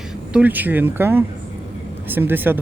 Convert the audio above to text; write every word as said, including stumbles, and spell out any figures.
Тульчинка сімдесят.